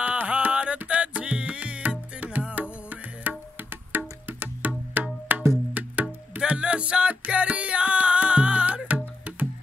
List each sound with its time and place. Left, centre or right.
0.0 s music: right